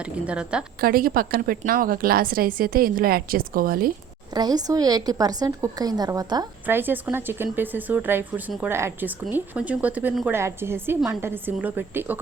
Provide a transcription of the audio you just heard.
మరిగిన తర్వాత కడిగి పక్కన పెట్టిన ఒక గ్లాస్ రైస్ అయితే ఇందులో యాడ్ చేసుకోవాలి. రైస్ 80% కుక్ అయిన తర్వాత ఫ్రై చేసుకున్న chicken pieces, dry ఫ్రూట్స్ని కూడా యాడ్ చేసుకుని కొంచెం కొత్తిమీరని కూడా యాడ్ చేసేసి మంటని సిమ్లో పెట్టి ఒక